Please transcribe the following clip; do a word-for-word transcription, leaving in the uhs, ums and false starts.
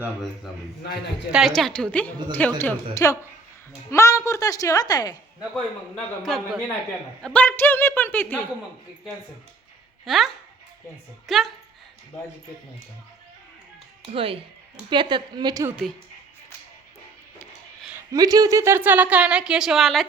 नाही नाही. ताई चहा ठेवते. ठेव ठेव ठेव, मामा पुरताच ठेव हा ताई. नकोय मग, नको मग, मी नाही पिणार. बरं ठेव, मी पण पिते. नको मग, कॅन्सल. हा. कॅन्सल. का? भाजी पेत नाही का? होय, पेतात. मी ठेवते, मी ठेवते. तर चला, काय नाही, केशव आला.